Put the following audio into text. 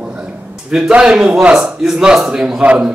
Вітаємо вас із настроєм гарним.